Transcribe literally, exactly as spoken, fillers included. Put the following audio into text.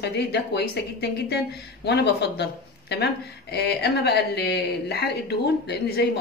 دي ده كويسة جدا جدا وأنا بفضل. تمام. آه اما بقى لحرق الدهون، لأن زي ما.